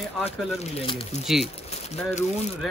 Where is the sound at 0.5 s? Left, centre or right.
Left.